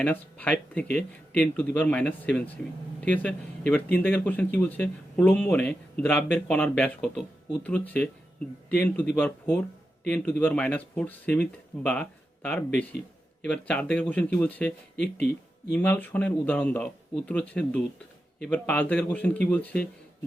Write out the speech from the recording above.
-5 থেকে 10 to the power -7 semi. ঠিক আছে, এবার 3 দাগের কোশ্চেন কি বলছে? প্রলম্বনে দ্রাব্যের কণার ব্যাস কত? উত্তর হচ্ছে 10 to the power 4, 10 to the power -4 semi বা তার বেশি। এবার 4 দাগের কোশ্চেন কি বলছে? একটি ইমালশনের উদাহরণ দাও। উত্তর হচ্ছে দুধ। এবার 5 দাগের কোশ্চেন কি বলছে?